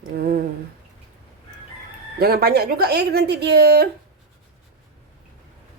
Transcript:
Jangan banyak juga ya, nanti dia.